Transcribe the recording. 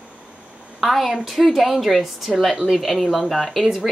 I am too dangerous to let live any longer. It is